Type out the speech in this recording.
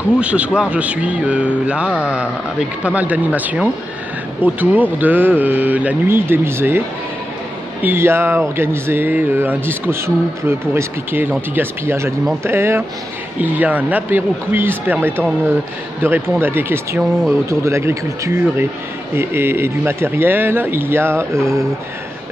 Ce soir, je suis là avec pas mal d'animations autour de la nuit des musées. Il y a organisé un disco souple pour expliquer l'anti-gaspillage alimentaire. Il y a un apéro quiz permettant de répondre à des questions autour de l'agriculture et du matériel. Il y a